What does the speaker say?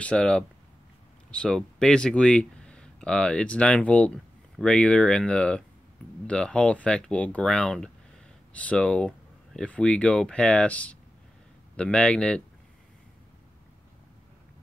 Setup. So basically, it's 9 volt regular, and the Hall effect will ground. So if we go past the magnet,